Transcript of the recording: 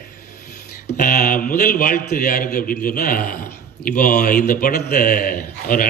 முதல் வாழ்த்து யாருக்கு அப்படின்னு சொன்னால், இப்போ இந்த படத்தை அவர்.